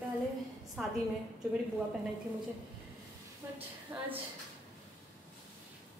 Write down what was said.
पहले शादी में जो मेरी बुआ पहनाई थी मुझे, बट आज।